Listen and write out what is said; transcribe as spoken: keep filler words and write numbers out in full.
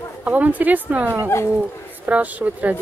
А вам интересно у... спрашивать родителей?